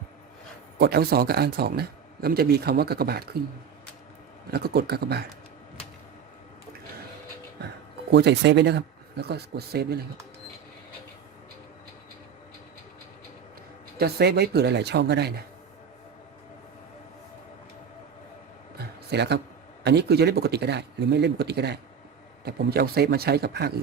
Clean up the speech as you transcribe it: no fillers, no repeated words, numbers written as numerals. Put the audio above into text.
กด L2 กับ R2 นะ แล้วมันจะมีคำว่ากากบาทขึ้น แล้วก็กดกากบาท ควรใส่ save ไว้นะครับ แล้วก็กด save ไว้เลยครับ จะ save ไว้เผื่อหลาย ๆ ช่องก็ได้นะ เสร็จแล้วครับ อันนี้คือจะเล่นปกติก็ได้ หรือไม่เล่นปกติก็ได้ แต่ผมจะเอา save มาใช้กับภาคอื่น